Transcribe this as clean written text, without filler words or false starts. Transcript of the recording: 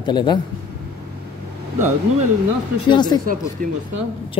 Da? Da, numele dumneavoastră și adresa, poftim asta.